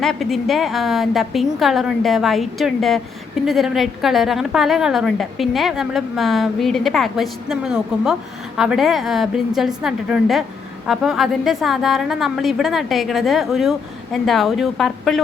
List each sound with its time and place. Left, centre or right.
0.0 s a woman's voice: centre